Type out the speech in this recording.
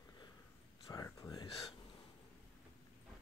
Fireplace.